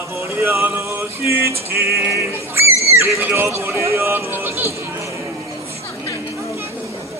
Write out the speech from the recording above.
Bolia nožičky, i mňa bolia nožičky.